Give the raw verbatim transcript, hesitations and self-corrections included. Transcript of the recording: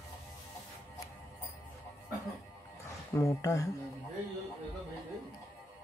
मोटा है।